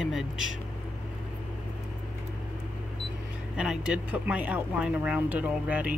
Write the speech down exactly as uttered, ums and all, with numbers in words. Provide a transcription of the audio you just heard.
Image. And I did put my outline around it already.